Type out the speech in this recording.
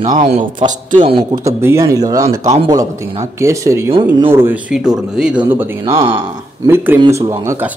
அவங்க ஃபஸ்ட்டு அவங்க கொடுத்த பிரியாணியில் அந்த காம்போவில் பார்த்தீங்கன்னா கேசரியும் இன்னொரு ஸ்வீட்டும் இருந்தது. இது வந்து பார்த்தீங்கன்னா மில்க் க்ரீம்னு சொல்லுவாங்க.